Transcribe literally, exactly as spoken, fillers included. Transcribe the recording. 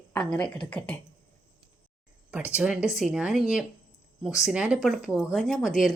അങ്ങനെ കിടക്കട്ടെ. പഠിച്ചവൻ, എന്റെ സിനാനിഞ്ഞ് മുഹ്സിനാന്റെ ഒപ്പം പോകാൻ ഞാൻ മതിയായിരുന്നു.